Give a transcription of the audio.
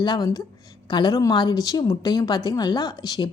வந்து கலரும் மாறிடுச்சு. முட்டையும் பார்த்திங்கன்னா நல்லா ஷேப்.